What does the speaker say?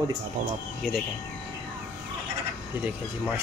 दिखाता हूँ आपको। ये देखें, ये देखें जी।